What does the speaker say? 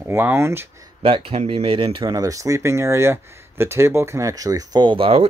lounge that can be made into another sleeping area. The table can actually fold out.